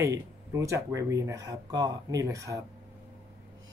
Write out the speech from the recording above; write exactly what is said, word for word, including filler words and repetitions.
รู้จัก WayV นะครับ ก็นี่เลยครับ